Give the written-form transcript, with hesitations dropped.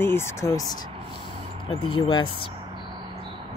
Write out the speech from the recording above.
The East Coast of the U.S.